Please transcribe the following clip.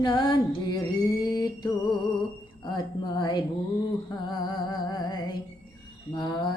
Nandirito at may buhay.